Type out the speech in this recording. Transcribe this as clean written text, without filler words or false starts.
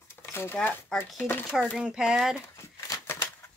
So we got our kitty charging pad.